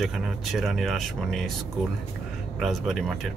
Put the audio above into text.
এখানে হচ্ছে রানী রাসমণি স্কুল, রাজবাড়ী মাঠের।